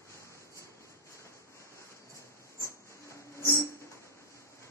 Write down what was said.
(no speech)